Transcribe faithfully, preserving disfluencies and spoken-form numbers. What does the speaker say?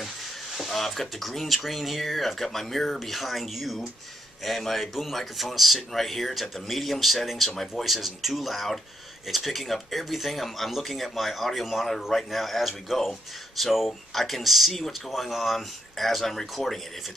Uh, I've got the green screen here. I've got my mirror behind you, and my boom microphone is sitting right here. It's at the medium setting, so my voice isn't too loud. It's picking up everything. I'm, I'm looking at my audio monitor right now as we go, so I can see what's going on as I'm recording it. If it's